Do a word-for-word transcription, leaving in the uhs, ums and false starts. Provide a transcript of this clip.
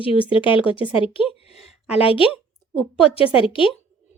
ఉసిరికాయలకు వచ్చేసరికి. అలాగే ఉప్పు వచ్చేసరికి.